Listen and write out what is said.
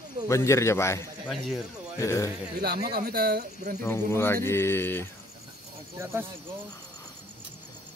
Banjir ya, Pak? Banjir. Lebih lama kami berhenti nunggu lagi. Di atas.